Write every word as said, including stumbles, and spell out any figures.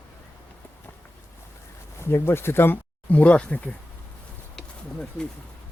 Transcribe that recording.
Як бачите, там мурашники знайшлися.